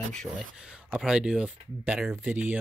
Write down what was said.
Eventually. I'll probably do a better video.